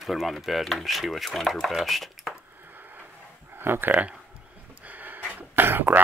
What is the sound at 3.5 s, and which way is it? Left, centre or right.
Speech, right.